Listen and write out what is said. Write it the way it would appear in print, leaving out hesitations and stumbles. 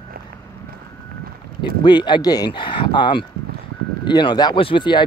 We, again, you know, that was with the